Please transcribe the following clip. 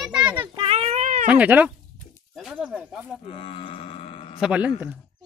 संगे चलो। चलो तो फिर, का लगी है? सब लें तना।